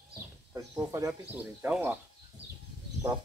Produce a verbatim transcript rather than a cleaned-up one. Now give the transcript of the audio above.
Para depois fazer a pintura. Então, ó, próximo.